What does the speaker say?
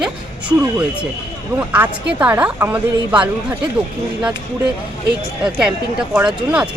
শুরু হয়েছে এবং আজকে তারা আমাদের এই বালুরঘাটে দক্ষিণ দিনাজপুরে এই ক্যাম্পিংটা করার জন্য আজকে।